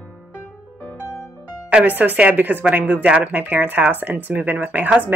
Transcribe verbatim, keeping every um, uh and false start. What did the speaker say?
I was so sad because when I moved out of my parents' house and to move in with my husband,